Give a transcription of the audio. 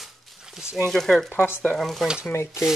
This angel hair pasta, I'm going to make a